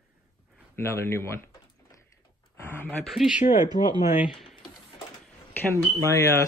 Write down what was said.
Another new one. I'm pretty sure I brought my